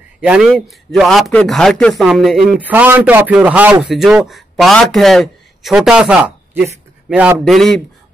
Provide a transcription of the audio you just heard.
यानी जो आपके घर के सामने, in front of your house जो पार्क है छोटा सा, जिसमें आप डेली।